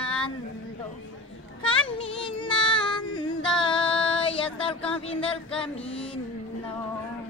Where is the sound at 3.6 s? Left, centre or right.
Centre.